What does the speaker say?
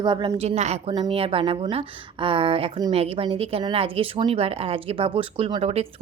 ভাবলাম যে না, এখন আমি আর বানাবো না, আর এখন ম্যাগি বানিয়ে দিই, কেননা আজকে শনিবার আর আজকে বাবুর স্কুল মোটামুটি।